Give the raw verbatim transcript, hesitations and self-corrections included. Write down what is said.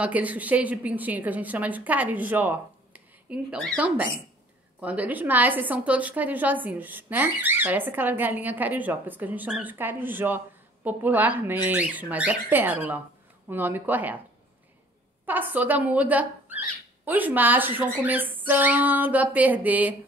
Aqueles cheios de pintinho que a gente chama de carijó. Então, também, quando eles nascem, são todos carijozinhos, né? Parece aquela galinha carijó, por isso que a gente chama de carijó popularmente, mas é pérola, o nome correto. Passou da muda, os machos vão começando a perder.